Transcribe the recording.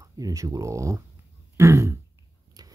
이런 식으로.